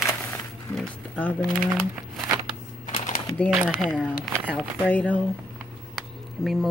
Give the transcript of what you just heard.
Here's the other one. Then I have Alfredo. Let me move.